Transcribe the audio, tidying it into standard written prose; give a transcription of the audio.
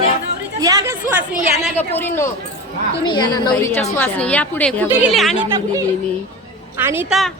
या ग सुहासनी, या ना ग पोरीनो, तुम्ही या ना नवरीच्या सुहासनी, या पुढे. कुठे गेली अनिता? कुठे? अनिता.